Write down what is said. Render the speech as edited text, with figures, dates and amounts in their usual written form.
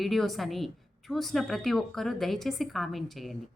Videos అని చూసిన ప్రతి ఒక్కరూ దయచేసి కామెంట్ చేయండి.